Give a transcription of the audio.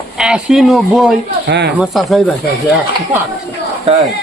80-90। হ্যাঁ। আমার চাচাই বাসা আছে, 100 পার আছে। তাই?